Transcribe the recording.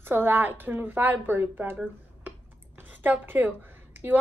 so that it can vibrate better. Step 2, you